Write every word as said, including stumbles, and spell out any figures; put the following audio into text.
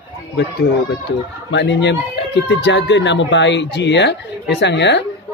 Betul, betul. Maknanya kita jaga nama baik Ji ya. Ya sang ya.